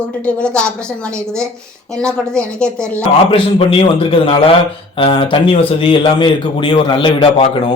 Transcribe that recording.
கூப்பிட்டுட்டு இவளுக்கு ஆப்ரேஷன் பண்ணியிருக்குது. என்ன பண்ணுறது எனக்கே தெரில. ஆப்ரேஷன் பண்ணி வந்திருக்கிறதுனால தண்ணி வசதி எல்லாமே இருக்கக்கூடிய ஒரு நல்ல வீடாக பார்க்கணும்.